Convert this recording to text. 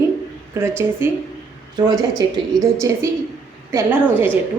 ఇక్కడ వచ్చేసి రోజా చెట్టు, ఇది వచ్చేసి తెల్ల రోజా చెట్టు.